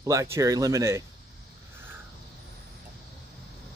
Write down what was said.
Black cherry lemonade.